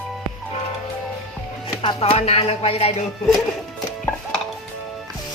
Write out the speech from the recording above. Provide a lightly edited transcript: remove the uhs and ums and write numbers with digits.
ตัดตอนนานนะกว่าจะได้ดู